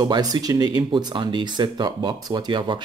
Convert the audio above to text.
So by switching the inputs on the set-top box, what you have